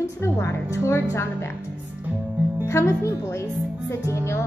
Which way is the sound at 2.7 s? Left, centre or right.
Left.